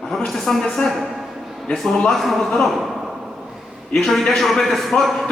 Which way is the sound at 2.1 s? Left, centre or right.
Centre.